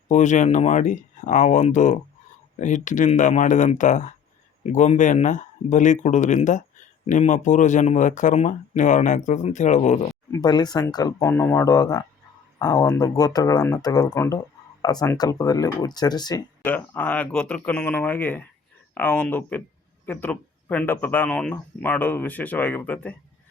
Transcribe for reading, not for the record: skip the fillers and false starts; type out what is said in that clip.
ಪೂಜೆಯನ್ನು ಮಾಡಿ ಆ ಒಂದು ಹಿಟ್ಟಿನಿಂದ ಮಾಡಿದಂಥ ಗೊಂಬೆಯನ್ನು ಬಲಿ ಕೊಡೋದ್ರಿಂದ ನಿಮ್ಮ ಪೂರ್ವಜನ್ಮದ ಕರ್ಮ ನಿವಾರಣೆ ಆಗ್ತದೆ ಅಂತ ಹೇಳ್ಬೋದು. ಬಲಿ ಸಂಕಲ್ಪವನ್ನು ಮಾಡುವಾಗ ಆ ಒಂದು ಗೋತ್ರಗಳನ್ನು ತೆಗೆದುಕೊಂಡು ಆ ಸಂಕಲ್ಪದಲ್ಲಿ ಉಚ್ಚರಿಸಿ ಆ ಗೋತ್ರಕ್ಕನುಗುಣವಾಗಿ ಆ ಒಂದು ಪಿತೃ ಪಿಂಡ ಪ್ರದಾನವನ್ನು ಮಾಡೋದು ವಿಶೇಷವಾಗಿರ್ತೈತಿ.